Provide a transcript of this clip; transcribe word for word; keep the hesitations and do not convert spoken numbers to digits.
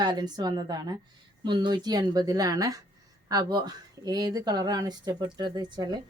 Balance വന്നതാണ്. മുന്നൂറ്റി എൺപതിലാണ്. അപ്പോൾ ഏത് കളറാണ് ഇഷ്ടപ്പെട്ടത് വെച്ചാൽ.